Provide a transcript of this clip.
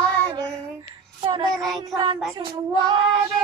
But I come back to the water.